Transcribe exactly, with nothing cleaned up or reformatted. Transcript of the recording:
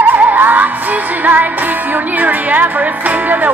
Oxygen, I give you nearly everything in the